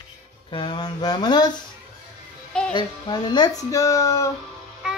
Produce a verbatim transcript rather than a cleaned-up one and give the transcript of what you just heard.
Come on, vamonos! Everybody, let's go!